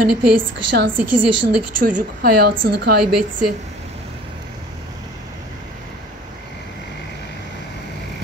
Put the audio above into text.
Kanepeye sıkışan 8 yaşındaki çocuk hayatını kaybetti.